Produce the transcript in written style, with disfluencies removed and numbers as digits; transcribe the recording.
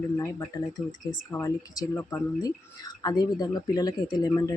ఉన్నాయి, బట్టలు అయితే ఉతికేసుకోవాలి, కిచెన్లో పని ఉంది. అదేవిధంగా పిల్లలకైతే లెమన్.